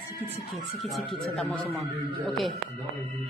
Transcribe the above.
Sikit-sikit, sikit-sikit. Saya tak mau semua. Okey.